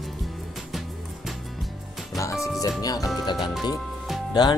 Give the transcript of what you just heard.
Nah, zigzagnya akan kita ganti. Dan